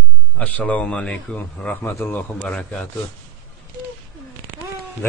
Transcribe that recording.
Assalomu alaykum, rahmatullohi barakatuh.